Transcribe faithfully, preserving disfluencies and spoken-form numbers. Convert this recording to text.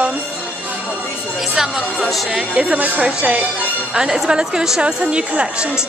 Isamo Crochet. Isamo Crochet. And Isabella's going to show us her new collection today.